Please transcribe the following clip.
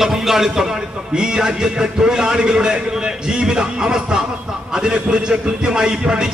പങ്കാളിത്തം, ഈ രാജ്യത്തെ തൊഴിലാളികളുടെ ജീവിത അവസ്ഥ, അതിനെക്കുറിച്ച് കൃത്യമായി പഠിച്ചു.